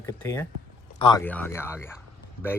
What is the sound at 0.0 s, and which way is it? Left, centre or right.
Speech, centre.